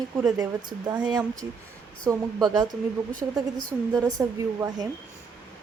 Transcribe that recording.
कुलदैवतसुद्धा आहे आमची. सो मग बघा, तुम्ही बघू शकता किती सुंदर असा व्ह्यू आहे.